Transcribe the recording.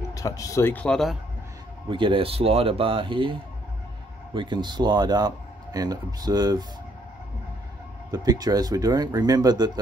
Touch CClutter. We get our slider bar here. We can slide up and observe the picture as we're doing. Remember that